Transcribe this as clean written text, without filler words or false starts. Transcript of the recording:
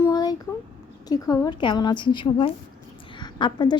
আলাইকুম, কী খবর, কেমন আছেন সবাই? আপনাদের